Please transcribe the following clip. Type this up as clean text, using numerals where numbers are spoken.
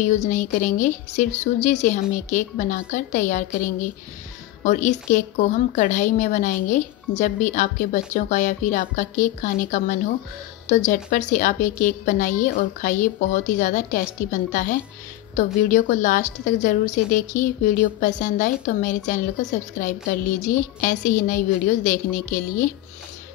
Use नहीं करेंगे, सिर्फ सूजी से हम ये केक बनाकर तैयार करेंगे। और इस केक को हम कढ़ाई में बनाएंगे। जब भी आपके बच्चों का या फिर आपका केक खाने का मन हो तो झटपट से आप ये केक बनाइए और खाइए, बहुत ही ज़्यादा टेस्टी बनता है। तो वीडियो को लास्ट तक ज़रूर से देखिए। वीडियो पसंद आए तो मेरे चैनल को सब्सक्राइब कर लीजिए ऐसी ही नई वीडियोस देखने के लिए।